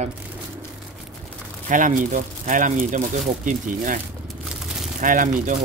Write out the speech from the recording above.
25.000 thôi, 25.000 cho một cái hộp kim chỉ như này, 25.000 cho.